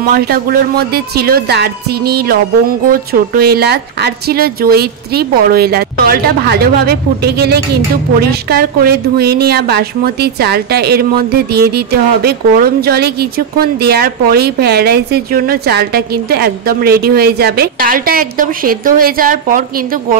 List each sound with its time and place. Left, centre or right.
0.0 s a woman's voice: right